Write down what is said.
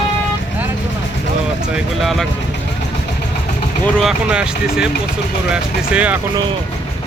ও আচ্ছা, এগুলো আলাদা। গরু এখনো আসতেছে, প্রচুর গরু আসতেছে এখনো।